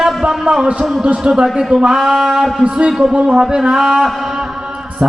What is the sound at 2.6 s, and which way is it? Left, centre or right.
Speech, right.